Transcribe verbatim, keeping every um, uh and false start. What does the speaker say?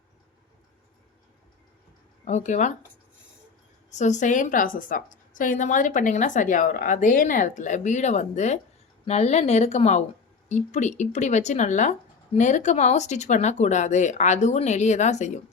ஓகேவா? So same process தான். So இந்த மாதிரி பண்ணிங்கன்னா சரியாக வரும். அதே நேரத்தில் பீடை வந்து நல்ல நெருக்கமாகவும் இப்படி இப்படி வச்சு நல்லா நெருக்கமாகவும் ஸ்டிச் பண்ணக்கூடாது, அதுவும் நெளிய தான் செய்யும்.